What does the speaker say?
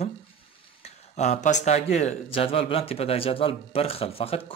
Pastdagi jadval bilan tepadagi jadval bir xil, faqat.